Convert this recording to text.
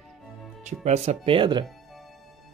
Tipo essa pedra.